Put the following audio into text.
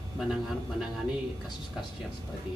Menangani kasus-kasus yang seperti